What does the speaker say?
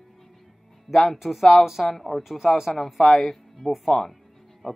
than 2000 or 2005 Buffon.